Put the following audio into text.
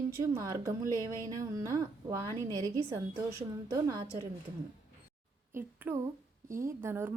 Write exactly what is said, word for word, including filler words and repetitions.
మార్గములేవైన ఉన్న వాని నెరిగి సంతోషముతో నాచరింతుము. ఇట్లు ఈ ధనుర్మాస.